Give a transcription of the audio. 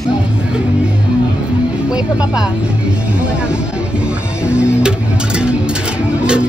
Wait for Papa.